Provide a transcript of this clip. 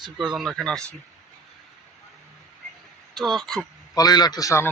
Receive করার জন্য এখানে আসছি। তো খুব ভালোই লাগতেছে, আনন্দ।